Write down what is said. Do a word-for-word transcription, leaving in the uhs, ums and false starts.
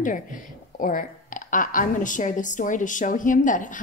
Or, or I, I'm gonna share this story to show him that.